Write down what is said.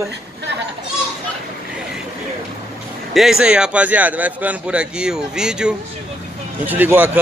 E é isso aí, rapaziada. Vai ficando por aqui o vídeo. A gente ligou a câmera.